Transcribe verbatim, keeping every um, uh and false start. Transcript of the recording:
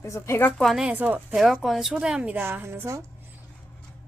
그래서 백악관에서 백악관에 초대합니다 하면서.